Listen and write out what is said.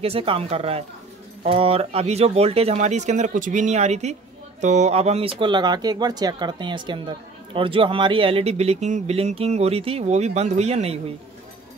से काम कर रहा है। और अभी जो वोल्टेज हमारी इसके अंदर कुछ भी नहीं आ रही थी, तो अब हम इसको लगा के एक बार चेक करते हैं इसके अंदर, और जो हमारी LED blinking हो रही थी वो भी बंद हुई या नहीं हुई।